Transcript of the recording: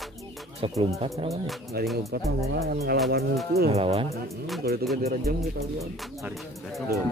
Sok lompat namanya. Nggak lompat mah ngalawan ngungkul. Ngalawan. Heeh, kalau itu kan direjam kita lihat.